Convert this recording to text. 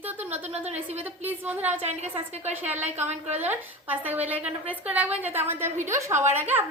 নতুন নতুন নতুন রেসিপি। তো প্লিজ বন্ধুরা, আমার চ্যানেলটিকে সাবস্ক্রাইব করে share, like, comment করে দেবেন, পাশে থাকা বেল আইকনটা প্রেস করে রাখবেন, যাতে আমাদের ভিডিও সবার আগে।